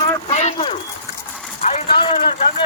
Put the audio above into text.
பரும்பு. ஐந்தாவது.